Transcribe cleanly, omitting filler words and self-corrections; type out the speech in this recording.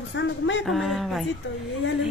Usando como ella come despacito y ella le